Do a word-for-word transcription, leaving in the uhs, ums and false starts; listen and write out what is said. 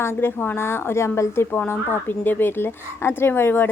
ആഗ്രഹമാണ് ഒരു അമ്പലത്തിൽ പോകണം പാപ്പിന്റെ പേരിൽ അത്രയും വഴിപാട്.